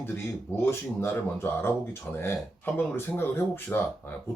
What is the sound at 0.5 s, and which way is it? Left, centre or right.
Speech, left.